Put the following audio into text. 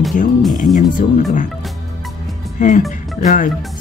Kéo nhẹ nhanh xuống nè các bạn ha. Rồi.